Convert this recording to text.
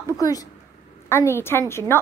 Because, and the attention, not.